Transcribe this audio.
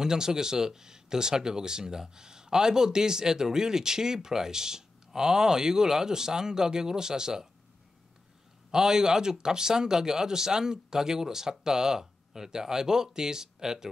문장 속에서 더 살펴보겠습니다. I bought this at a really cheap price. 아, 이걸 아주 싼 가격으로 샀어. 아, 이거 아주 값싼 가격, 아주 싼 가격으로 샀다. 그럴 때 I bought this at a